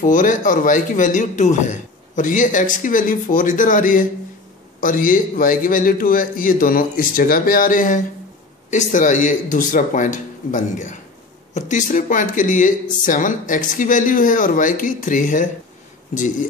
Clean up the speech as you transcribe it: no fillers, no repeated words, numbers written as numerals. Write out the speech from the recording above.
4 है और y की वैल्यू 2 है, और ये x की वैल्यू 4 इधर आ रही है और ये y की वैल्यू 2 है, ये दोनों इस जगह पे आ रहे हैं। इस तरह ये दूसरा पॉइंट बन गया। और तीसरे पॉइंट के लिए 7 x की वैल्यू है और y की 3 है जी।